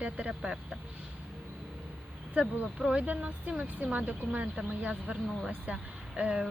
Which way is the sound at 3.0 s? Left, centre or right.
Right.